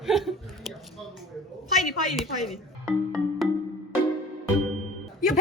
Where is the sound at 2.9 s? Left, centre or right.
Centre.